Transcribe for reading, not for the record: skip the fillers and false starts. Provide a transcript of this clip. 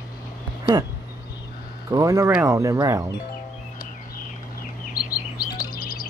Huh. Going around and round.